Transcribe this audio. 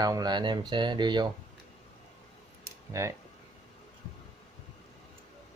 Xong là anh em sẽ đưa vô. Đấy.